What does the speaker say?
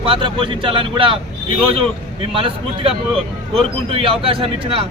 పాత్ర పోషించాలని కూడా ఈరోజు మేము మనస్ఫూర్తిగా కోరుకుంటూ ఈ అవకాశాన్ని ఇచ్చిన.